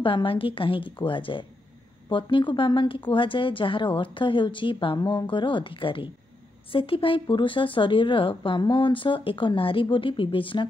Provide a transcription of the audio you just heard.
ବାମାଙ୍ଗୀ କାହିଁକି କୁହାଯାଏ? ପତ୍ନୀଙ୍କୁ ବାମାଙ୍ଗୀ କୁହାଯାଏ, ଯାହାର ଅର୍ଥ ହେଉଛି ବାମ ଅଙ୍ଗର ଅଧିକାରୀ। ସେଥିପାଇଁ ପୁରୁଷ ଶରୀରର ବାମ ଅଂଶ ଏକ ନାରୀ ବୋଲି ବିବେଚନା।